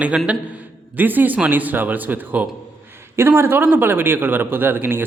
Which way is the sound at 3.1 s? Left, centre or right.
Right.